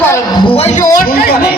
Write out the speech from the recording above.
ওই যে।